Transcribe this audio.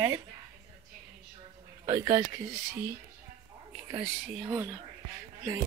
Oh, you guys can see. You guys see. Hold up. No.